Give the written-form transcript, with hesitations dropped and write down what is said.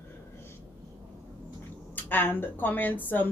And comment some